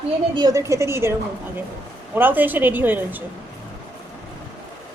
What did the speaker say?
এনে দিয়ে ওদের খেতে দিয়ে দে আগে, ওরাও তো এসে রেডি হয়ে রয়েছে।